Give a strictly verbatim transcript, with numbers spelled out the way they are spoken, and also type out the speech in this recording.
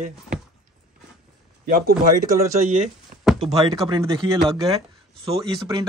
ये आपको white colour चाहिए तो वाइट का प्रिंट देखिए अलग है। सो इस प्रिंट।